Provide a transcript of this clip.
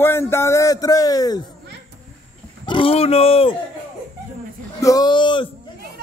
Cuenta de 3. 1, 2.